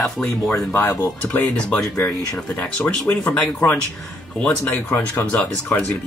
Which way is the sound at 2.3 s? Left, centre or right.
Left.